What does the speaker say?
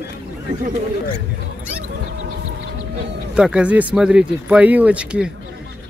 Так, а здесь, смотрите, поилочки.